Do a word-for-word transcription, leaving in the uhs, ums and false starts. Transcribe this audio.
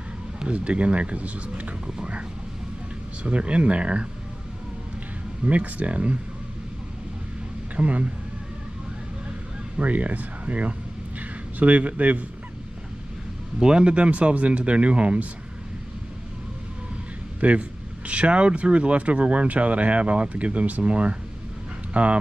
I'll just dig in there because it's just coco coir. So they're in there, mixed in. Come on. Where are you guys? There you go. So they've they've blended themselves into their new homes. They've chowed through the leftover worm chow that I have. I'll have to give them some more. Um,